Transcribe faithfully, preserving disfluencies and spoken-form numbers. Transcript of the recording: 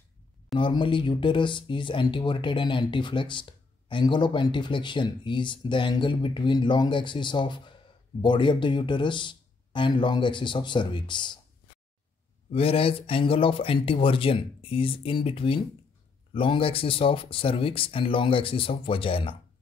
Normally uterus is anteverted and anteflexed. Angle of anteflexion is the angle between long axis of body of the uterus and long axis of cervix, whereas angle of anteversion is in between long axis of cervix and long axis of vagina.